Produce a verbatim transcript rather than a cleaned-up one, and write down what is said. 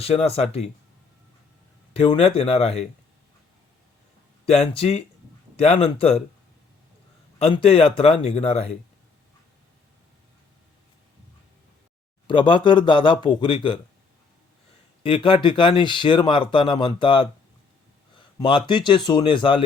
दर्शनासाठी ठेवण्यात येणार आहे. त्यांची त्यानंतर अंत्ययात्रा निघणार आहे. प्रभाकर दादा पोखरीकर एका ठिकाणी शेर मारताना म्हणतात, मातीचे सोने झाले.